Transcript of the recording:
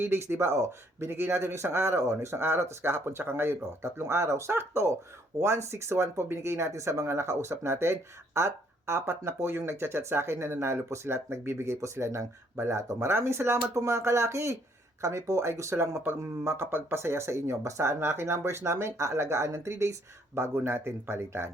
Days, di ba? Oh, binigay natin ng isang araw, oh, ng isang araw, tapos kahapon tsaka ngayon, oh, 3 araw, sakto. 161 po binigay natin sa mga nakausap natin at apat na po yung nagchat-chat sa akin na nanalo po sila at nagbibigay po sila ng balato. Maraming salamat po, mga kalaki. Kami po ay gusto lang makapagpasaya sa inyo. Basta ang lucky numbers namin, aalagaan ng 3 days bago natin palitan.